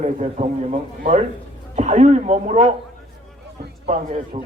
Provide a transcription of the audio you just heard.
대통령을 자유의 몸으로 국방해.